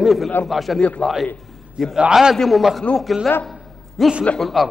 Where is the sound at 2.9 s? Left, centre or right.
Left.